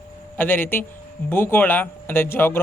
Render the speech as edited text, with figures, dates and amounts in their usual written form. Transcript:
ಅದೇ ರೀತಿ ಭೂಗೋಳ ಅಂದರೆ.